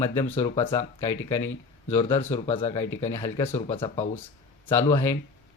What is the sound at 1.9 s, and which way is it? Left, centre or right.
Speech, centre.